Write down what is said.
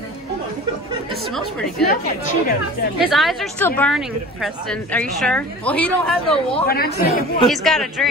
It smells pretty good. His eyes are still burning, Preston. Are you sure? Well, he don't have no water. He's got a drink.